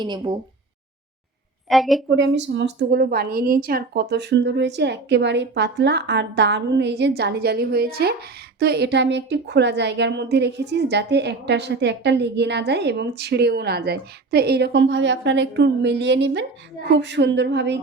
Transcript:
নেব। এক এক করে আমি সমস্তগুলো বানিয়ে নিয়েছি, আর কত সুন্দর হয়েছে, একেবারেই পাতলা আর দারুণ এই যে জালি জালি হয়েছে। তো এটা আমি একটি খোলা জায়গার মধ্যে রেখেছি যাতে একটার সাথে একটা লেগে না যায় এবং ছিঁড়েও না যায়। তো এইরকমভাবে আপনারা একটু মিলিয়ে নেবেন, খুব সুন্দরভাবেই।